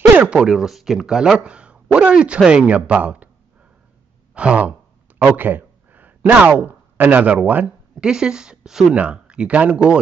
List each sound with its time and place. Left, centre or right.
0.3 s speech: centre
4.3 s speech: centre
5.2 s speech: right
8.0 s speech: centre
8.9 s speech: right